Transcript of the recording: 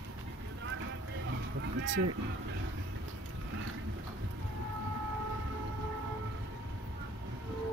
पीछे।